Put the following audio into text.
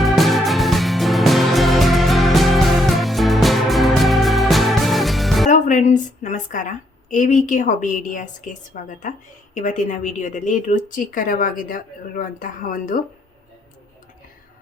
Hello friends, ನಮಸ್ಕಾರ. AVK hobby ಐಡಿಯಾಸ್ಗೆ ಸ್ವಾಗತ. ಇವತ್ತಿನ ವಿಡಿಯೋದಲ್ಲಿ ರುಚಿಕರವಾಗಿರುವಂತಹ ಒಂದು